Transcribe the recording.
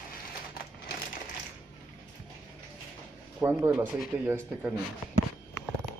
Cuando el aceite ya esté caliente.